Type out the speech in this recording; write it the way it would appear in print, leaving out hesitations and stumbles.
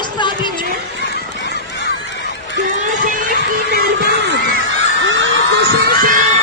की नर्मद और दूसरे से।